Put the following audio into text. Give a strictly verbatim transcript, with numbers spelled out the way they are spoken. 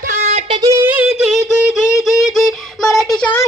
थाट जी जी जी जी जी जी Marathi.